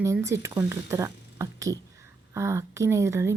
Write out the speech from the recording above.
ನೆನೆಸಿಟ್ಕೊಂಡಿರ್ತಾರೆ ಅಕ್ಕಿ, ಆ ಅಕ್ಕಿನ ಇದರಲ್ಲಿ.